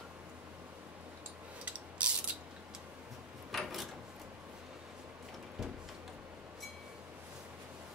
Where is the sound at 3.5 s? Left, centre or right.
Centre.